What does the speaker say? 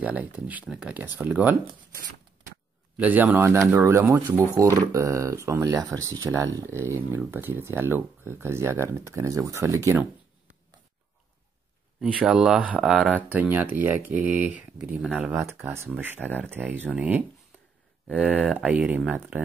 ላይ ትንሽ ጥንቃቄ ያስፈልገዋል። ለዚያም ነው አንዳንድ ዑለሞች ቡኹር ጾምን ሊያፈርስ ይችላል የሚሉበት ሂደት ያለው፣ ከዚያ ጋር እንድትገነዘቡት ፈልጌ ነው። ኢንሻአላህ አራተኛ ጥያቄ እንግዲህ ምናልባት ከአስም በሽታ ጋር ተያይዞ ነው። አየር የሚያጥረን።